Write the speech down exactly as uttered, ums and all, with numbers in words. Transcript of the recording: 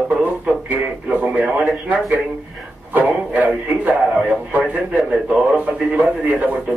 Productos que lo combinamos el snorkeling con la visita a la Bahía Fosforescente, donde todos los participantes tienen la oportunidad.